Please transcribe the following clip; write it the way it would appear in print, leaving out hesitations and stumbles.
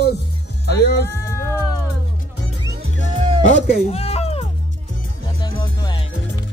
Adiós. Ok. Ya tengo sueño.